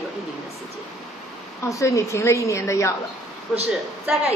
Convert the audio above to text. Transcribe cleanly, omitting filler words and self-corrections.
有一年的时间。哦，所以你停了一年的药了？不是，大概。